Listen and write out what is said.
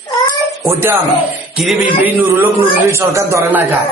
কইতাম কিরে বিপি নুরুল হক নুরুল সরকার ধরে না কা।